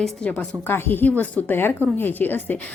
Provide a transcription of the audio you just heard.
त्याच्यापासून काहीही वस्तू तयार करून घ्यायची असते.